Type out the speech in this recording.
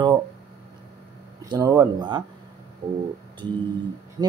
တော့ကျွန်တော်တို့ကဒီမှာဟိုဒီ